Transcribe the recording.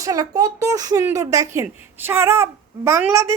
মাশাআল্লাহ কত সুন্দর দেখেন, সারা বাংলাদেশ।